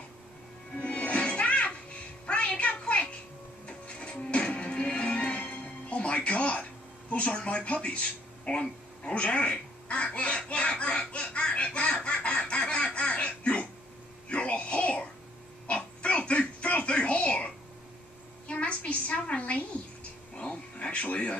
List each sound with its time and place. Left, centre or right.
0.7 s music: left
7.1 s speech: left
8.5 s duck: left
14.3 s a sound: left
15.6 s music: left
18.5 s a sound: left
20.9 s speech: left